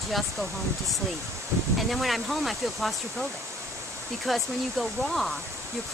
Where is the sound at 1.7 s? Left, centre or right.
Centre.